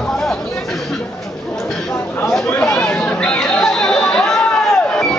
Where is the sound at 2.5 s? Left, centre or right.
Centre.